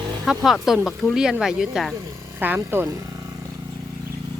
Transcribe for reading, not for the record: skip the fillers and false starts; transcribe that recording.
เฮาเพาะต้นบักทุเรียนไว้อยู่จ้ะสามต้น